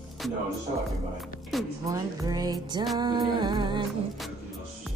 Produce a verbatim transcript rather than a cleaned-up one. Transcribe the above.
No, just talking about it. One braid done.